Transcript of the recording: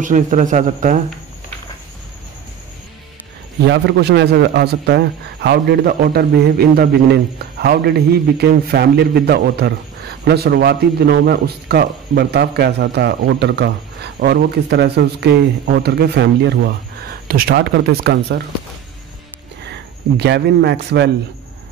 Question इस तरह से आ सकता है, या फिर क्वेश्चन ऐसा आ सकता है, how did the otter behave in the beginning, how did he became familiar with the author. मतलब शुरुआती दिनों में उसका बर्ताव कैसा था ओटर का, और वो किस तरह से उसके ऑथर के फैमिलियर हुआ। तो स्टार्ट करते हैं इसका आंसर। Gavin Maxwell.